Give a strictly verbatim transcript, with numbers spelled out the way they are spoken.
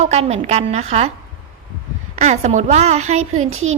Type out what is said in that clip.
กันเหมือนกันนะคะ อ่าสมมติว่าให้พื้นที่